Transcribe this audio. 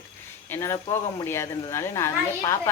என்னால் போக முடியாதுன்றதுனால நான் வந்து பாப்பா.